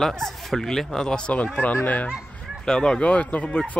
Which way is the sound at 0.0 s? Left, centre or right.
Centre.